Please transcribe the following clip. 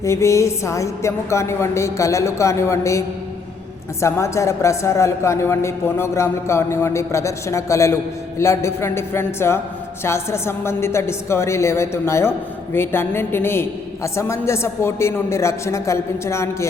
ఇవి సాహిత్యము కానివ్వండి, కళలు కానివ్వండి, సమాచార ప్రసారాలు కానివ్వండి, ఫోనోగ్రామ్లు కానివ్వండి, ప్రదర్శన కళలు, ఇలా డిఫరెంట్ డిఫరెంట్ శాస్త్ర సంబంధిత డిస్కవరీలు ఏవైతే ఉన్నాయో వీటన్నింటినీ అసమంజస పోటీ నుండి రక్షణ కల్పించడానికి.